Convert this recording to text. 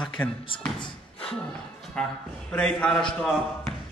Hacken Squeeze. Bereit herstehen.